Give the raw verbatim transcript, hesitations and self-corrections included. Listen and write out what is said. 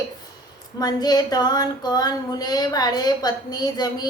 म्हणजे धन, कण, मुले बाळे, पत्नी, जमीन.